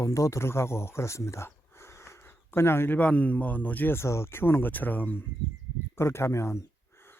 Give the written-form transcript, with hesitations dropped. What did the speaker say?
돈도 들어가고 그렇습니다. 그냥 일반 뭐 노지에서 키우는 것처럼 그렇게 하면.